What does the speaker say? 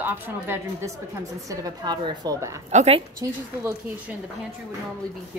Optional bedroom, this becomes, instead of a powder, a full bath. Okay. Changes the location. The pantry would normally be here.